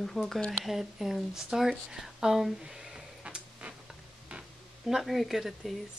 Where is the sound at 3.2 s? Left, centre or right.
Right.